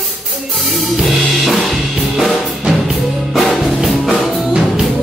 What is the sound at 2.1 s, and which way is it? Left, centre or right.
Music, centre.